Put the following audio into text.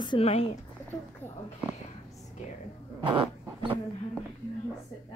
In my hand. It's okay. Okay, I'm scared. And then how do I do it? I sit down.